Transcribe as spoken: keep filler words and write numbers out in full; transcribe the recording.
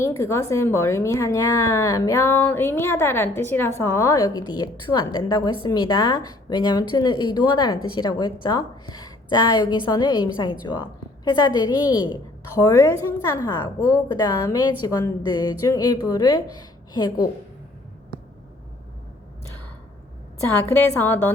그것은 뭘 의미하냐면 의미하다라는 뜻이라서 여기 뒤에 to 안 된다고 했습니다. 왜냐하면 to는 의도하다라는 뜻이라고 했죠. 자, 여기서는 의미상의 주어. 회사들이 덜 생산하고 그 다음에 직원들 중 일부를 해고. 자, 그래서 너.